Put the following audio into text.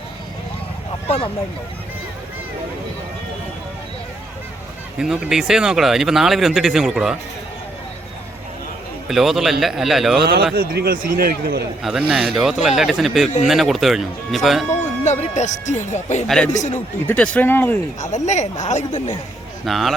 അപ്പം നന്നായിട്ടുണ്ടാവും. നീ നോക്ക്, ഡിസൈൻ നോക്കടാ. ഇനിയിപ്പോൾ നാളെ ഇവർ എന്ത് ഡിസൈൻ കൊടുക്കടാ? ഇപ്പൊ ലോകത്തുള്ള എല്ലാ, അല്ല, ലോകത്തുള്ള ഇതിനേക്കാൾ സീനായിരിക്കുന്ന പറയുന്നത്. അതന്നെ, ലോകത്തുള്ള എല്ലാ ഡിസൈനും ഇപ്പൊ ഇന്ന് തന്നെ കൊടുത്തു കഴിഞ്ഞു. ഇനിയിപ്പോൾ സംഭവം ഇന്ന് അവർ ടെസ്റ്റ് ചെയ്യണം. അപ്പൊ അല്ല, എല്ലാ ഡിസൈനും കിട്ടും. ഇത് ടെസ്റ്റ് ട്രെയിനാണത്. അതന്നെ, നാളേക്ക് തന്നെ. നാളെ.